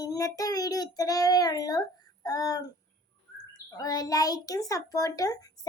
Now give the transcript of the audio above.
ഇന്നത്തെ വീഡിയോ ഇത്രയേ ഉള്ളൂ. ലൈക്കും സപ്പോർട്ടും.